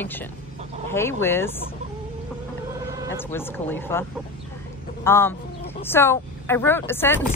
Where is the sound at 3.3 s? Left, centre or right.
Centre.